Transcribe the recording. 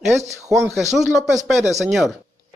Es Juan Jesús López Pérez, señor.